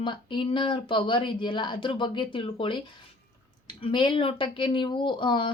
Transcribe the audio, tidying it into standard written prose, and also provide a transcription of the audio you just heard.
Inner power ಇದೆಯಲ್ಲ, ಅದ್ರ ಬಗ್ಗೆ ತಿಳ್ಕೊಳ್ಳಿ. ಮೇಲ್ನೋಟಕ್ಕೆ ನೀವು.